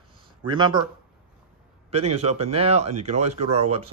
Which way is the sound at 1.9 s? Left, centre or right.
Centre.